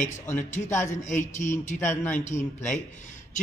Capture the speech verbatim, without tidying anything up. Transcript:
On a two thousand eighteen two thousand nineteen plate.